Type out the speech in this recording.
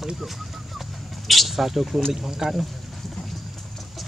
សាចូលខ្លួនលិចផងកាច់។